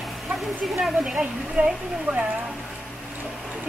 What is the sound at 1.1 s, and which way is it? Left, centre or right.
Speech, right.